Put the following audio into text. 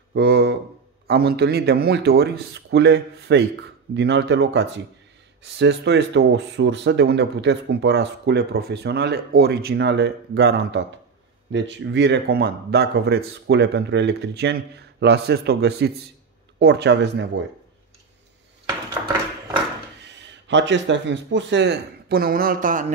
Am întâlnit de multe ori scule fake din alte locații. Sesto este o sursă de unde puteți cumpăra scule profesionale, originale, garantat. Deci vi recomand, dacă vreți scule pentru electricieni, la Sesto găsiți orice aveți nevoie. Acestea fiind spuse, până una alta ne